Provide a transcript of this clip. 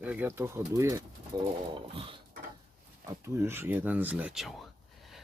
Jak ja to hoduję. O, a tu już jeden zleciał.